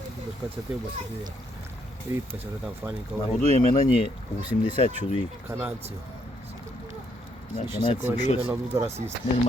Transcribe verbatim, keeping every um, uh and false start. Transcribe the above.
Без двадцяти, бо сюди. Рідко вже там файненько. Нагодуємо нині вісімдесят чоловік. Канадців. На канадців щось. Расист. Ми.